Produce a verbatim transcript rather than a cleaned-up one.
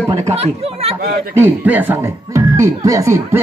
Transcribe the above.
Pada kaki. Di play sang deh. Di play, di play.